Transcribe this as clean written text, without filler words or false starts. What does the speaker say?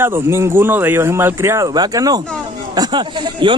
Ninguno de ellos es malcriado, ¿verdad que no? No. Yo